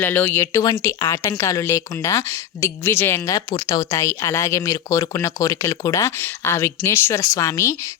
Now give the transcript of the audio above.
ఎటువంటి ఆటంకాలు లేకుండా దిగ్విజయంగా పూర్తవుతాయి. అలాగే మీరు కోరుకున్న కోరికలు కూడా ఆ విఘ్నేశ్వర స్వామి